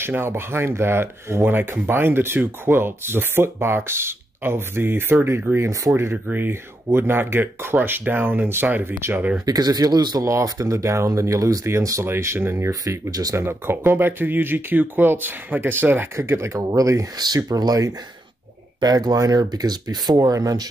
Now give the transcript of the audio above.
Rationale behind that, when I combined the two quilts, the foot box of the 30 degree and 40 degree would not get crushed down inside of each other, because if you lose the loft and the down, then you lose the insulation and your feet would just end up cold. Going back to the UGQ quilts, like I said, I could get like a really super light bag liner, because before I